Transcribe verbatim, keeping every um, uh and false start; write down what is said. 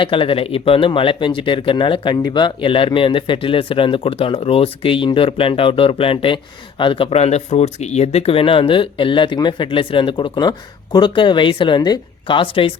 காலத்தில் இப்போ வந்து மழை பெஞ்சிட்டு இருக்கிறனால கண்டிப்பாக எல்லாருமே வந்து ஃபெர்டிலைசர் வந்து கொடுத்தாகணும். ரோஸுக்கு, indoor plant, outdoor plant, அதுக்கப்புறம் வந்து ஃப்ரூட்ஸ்க்கு, எதுக்கு வேணால் வந்து எல்லாத்துக்குமே ஃபெர்டிலைசர் வந்து கொடுக்கணும். கொடுக்குற வயசில் வந்து காஸ்ட் வைஸ்.